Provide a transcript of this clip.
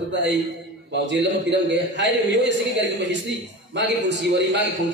ꯑꯩ ꯄꯥꯎꯖꯦꯜ ꯑꯃ ꯄꯤꯔꯝꯒꯦ꯫ ꯍꯥꯏꯔꯤꯕ ꯃꯤꯑꯣꯏ ꯑꯁꯤꯒꯤ ꯀꯔꯤꯒꯨꯝꯕ ꯍꯤꯁꯇ꯭ꯔꯤ, ꯃꯥꯒꯤ ꯄꯨꯟꯁꯤ ꯋꯥꯔꯤ, ꯃꯥꯒꯤ ꯈꯣꯡ।